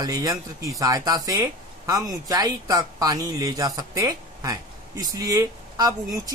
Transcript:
वाले यंत्र की सहायता से हम ऊंचाई तक पानी ले जा सकते हैं। इसलिए अब ऊंची।